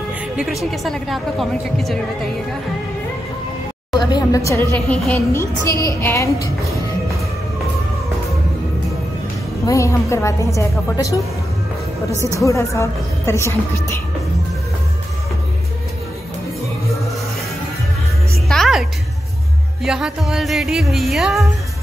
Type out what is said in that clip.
Decoration कैसा लग रहा है आपको कमेंट करके जरूर बताइएगा। तो अभी हम लोग चल रहे हैं नीचे एंड वहीं हम करवाते हैं जया का फोटोशूट और उसे थोड़ा सा परेशान करते हैं। स्टार्ट। यहाँ तो ऑलरेडी भैया।